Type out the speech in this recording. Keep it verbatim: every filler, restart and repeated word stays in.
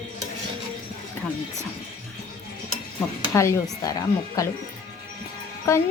కొంచెం ముక్కలు చూస్తారా? ముక్కలు.